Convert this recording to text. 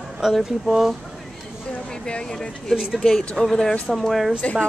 Other people. It'll be very entertaining. There's the gate over there somewhere. About.